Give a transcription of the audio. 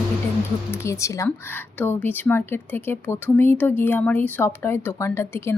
মার্কেটে গিয়েছিলাম। তো বিচ মার্কেট থেকে প্রথমেই তো গিয়ে আমার এই সফটওয়্যার দোকানটার দিকে।